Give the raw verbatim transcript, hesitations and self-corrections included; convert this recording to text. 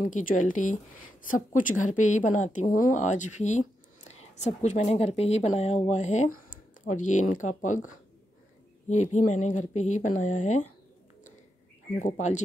इनकी ज्वेलरी सब कुछ घर पे ही बनाती हूँ। आज भी सब कुछ मैंने घर पे ही बनाया हुआ है। और ये इनका पग, ये भी मैंने घर पे ही बनाया है। हम गोपाल जी।